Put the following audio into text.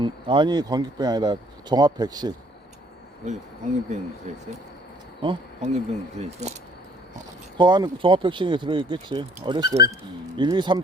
아니, 광견병이 아니라 종합 백신. 거기 광견병 들어있어요? 어? 광견병 들어있어? 그 안에 종합 백신이 들어있겠지. 어렸을 때 1, 2, 3.